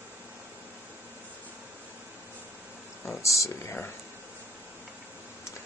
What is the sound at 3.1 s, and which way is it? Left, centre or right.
Speech, left.